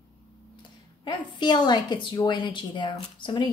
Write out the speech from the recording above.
I don't feel like it's your energy though. So I'm going to